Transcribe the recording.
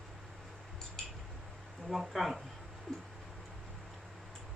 ระวังกั้ง